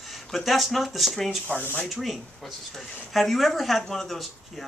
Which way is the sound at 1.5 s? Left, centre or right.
Left.